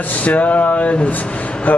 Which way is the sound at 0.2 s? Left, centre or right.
Left.